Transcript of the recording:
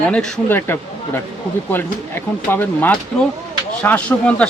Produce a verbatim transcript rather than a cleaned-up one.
অনেক সুন্দর একটা প্রোডাক্ট, খুবই কোয়ালিটিফুল। এখন পাবেন মাত্র সাতশো পঞ্চাশ।